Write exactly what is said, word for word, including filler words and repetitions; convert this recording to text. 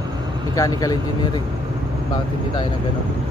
Mechanical engineering. Bakit hindi tayo na gano'n?